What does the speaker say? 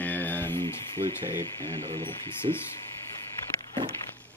And blue tape and other little pieces.